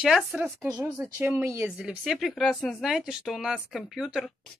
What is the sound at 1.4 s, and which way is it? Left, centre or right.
Speech, right.